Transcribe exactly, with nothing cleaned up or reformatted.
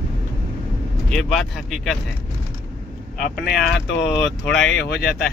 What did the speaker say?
ये बात हकीकत है। अपने यहाँ तो थोड़ा ये हो जाता है।